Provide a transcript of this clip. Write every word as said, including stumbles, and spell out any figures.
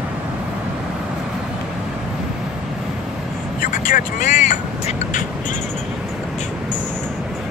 You can catch me.